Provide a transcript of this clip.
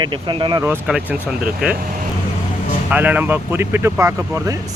டிஃப்ரெண்ட்டான rose collections வந்திருக்கு. அதில் நம்ம குறிப்பிட்டு பார்க்க போகிறது.